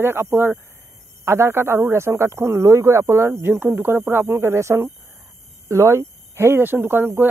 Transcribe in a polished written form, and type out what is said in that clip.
আপোনাৰ আধাৰ কাৰ্ড আৰু ৰেচন কাৰ্ডখন লৈ গৈ আপোনাৰ যোনখন দোকানৰ পৰা আপোনালোকে ৰেচন লয়, সেই ৰেচন দোকানত গৈ।